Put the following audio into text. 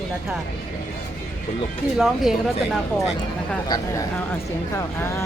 นี่แหละค่ะ ที่ร้องเพลงรัตนาพรนะคะเอาเสียงเข้า